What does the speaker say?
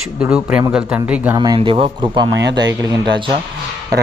పరిశుద్ధుడు, ప్రేమగల తండ్రి, ఘనమైన దేవ, కృపామయ, దయగలిగిన రాజా.